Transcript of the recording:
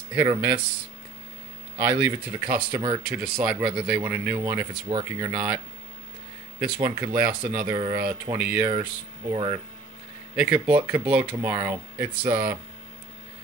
Hit or miss. I leave it to the customer to decide whether they want a new one, if it's working or not. This one could last another 20 years, or it could blow tomorrow. It's